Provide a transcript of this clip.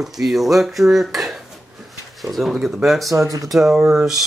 With the electric, so I was able to get the back sides of the towers.